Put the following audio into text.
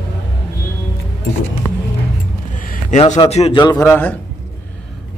यहाँ साथियों जल भरा है।